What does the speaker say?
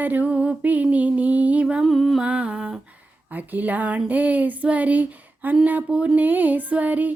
రూపిణి నీవమ్మ, అఖిలాండేశ్వరి అన్నపూర్ణేశ్వరి.